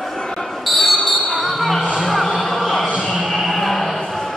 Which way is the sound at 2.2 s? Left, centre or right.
Centre.